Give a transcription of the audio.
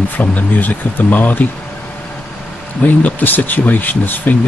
From the music of the Mahdi. Weighing up the situation, his finger.